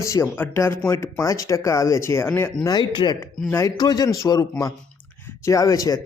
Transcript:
Calcium 18.5% આવે છે અને નાઇટ્રેટ નાઇટ્રોજન સ્વરૂપમાં જે આવે છે.